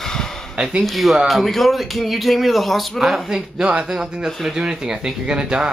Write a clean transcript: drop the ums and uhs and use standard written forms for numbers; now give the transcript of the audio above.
I think you, Can we go to the, can you take me to the hospital? I don't think, no, I don't think that's going to do anything. I think you're going to die.